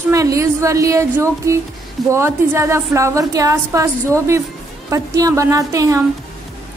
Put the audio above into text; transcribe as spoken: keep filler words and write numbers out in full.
में लीव्स वाली है जो कि बहुत ही ज़्यादा फ्लावर के आसपास जो भी पत्तियां बनाते हैं हम।